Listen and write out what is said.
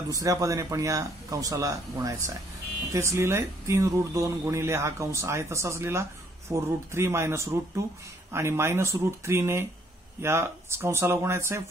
दुसऱ्या पदाने पण या कंसाला गुणायचा आहे. तेच लिहिलंय, 3 रूट 2 गुणिले हा कंस आहे तसाच लिहिला, 4 root 3 minus root 2 आणि मायनस रूट 3ने या कंसाला गुणायचं आहे.